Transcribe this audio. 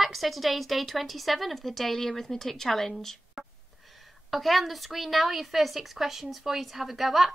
So today's day 27 of the Daily Arithmetic Challenge. Okay, on the screen now are your first six questions for you to have a go at.